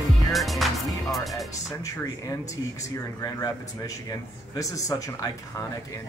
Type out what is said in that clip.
Here, and we are at Century Antiques here in Grand Rapids, Michigan. This is such an iconic